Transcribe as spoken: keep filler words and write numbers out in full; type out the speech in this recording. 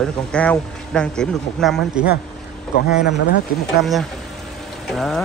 Còn cao, đăng kiểm được một năm anh chị ha. Còn hai năm nữa mới hết kiểm một năm nha. Đó.